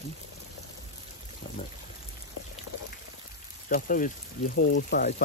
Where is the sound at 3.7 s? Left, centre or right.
Left.